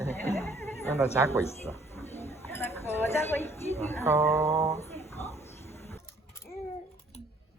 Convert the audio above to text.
현아 자고 있어. 나 자고 있지? 코.